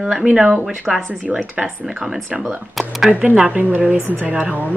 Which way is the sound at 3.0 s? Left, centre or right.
Centre.